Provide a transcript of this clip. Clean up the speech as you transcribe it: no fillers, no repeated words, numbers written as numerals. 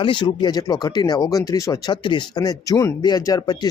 40 રૂપિયા જેટલો ઘટીને 2936 અને જૂન 2025.